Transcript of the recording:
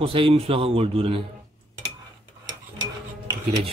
Consegue misturar com a gordura, né? Porque ele é